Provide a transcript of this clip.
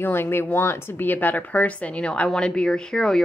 They want to be a better person. You know, I want to be your hero.